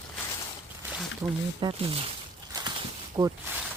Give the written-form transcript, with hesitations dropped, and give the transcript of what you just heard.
ถอดถุงมือแป๊บหนึ่ง กด